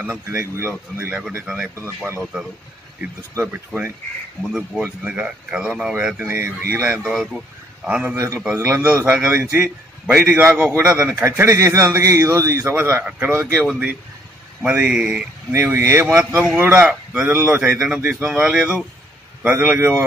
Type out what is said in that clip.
అన్నం తినేకి వీలవుతుంది, లేకుంటే చాలా ఇబ్బందుల పాలు అవుతారు. ఈ దృష్టిలో పెట్టుకొని ముందుకు పోవాల్సిందిగా కరోనా వ్యాధిని వీలైనంత వరకు ఆంధ్రప్రదేశ్లో ప్రజలందరూ సహకరించి బయటికి రాకోకుండా దాన్ని కట్టడి చేసినందుకే ఈరోజు ఈ సమస్య అక్కడి వరకే ఉంది. మరి నీవు ఏ మాత్రం కూడా ప్రజల్లో చైతన్యం తీసుకుని రాలేదు, ప్రజలకు.